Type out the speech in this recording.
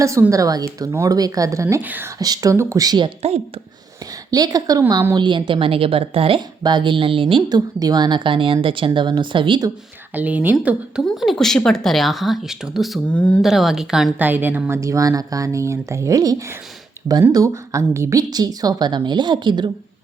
ಸುಂದರವಾಗಿತ್ತು. ನೋಡಬೇಕಾದ್ರೇ ಅಷ್ಟೊಂದು ಖುಷಿಯಾಗ್ತಾ ಇತ್ತು. ಲೇಖಕರು ಮಾಮೂಲಿಯಂತೆ ಮನೆಗೆ ಬರ್ತಾರೆ. ಬಾಗಿಲಿನಲ್ಲಿ ನಿಂತು ದಿವಾನಖಾನೆ ಅಂದ ಚಂದವನ್ನು ಸವಿದು ಅಲ್ಲಿ ನಿಂತು ತುಂಬಾ ಖುಷಿ ಪಡ್ತಾರೆ. ಆಹಾ, ಎಷ್ಟೊಂದು ಸುಂದರವಾಗಿ ಕಾಣ್ತಾ ಇದೆ ನಮ್ಮ ದಿವಾನಖಾನೆ ಅಂತ ಹೇಳಿ ಬಂದು ಅಂಗಿ ಬಿಚ್ಚಿ ಸೋಫಾದ ಮೇಲೆ ಹಾಕಿದರು.